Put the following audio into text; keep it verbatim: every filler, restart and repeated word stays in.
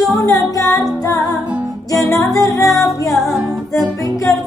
Una carta llena de rabia, de picardía.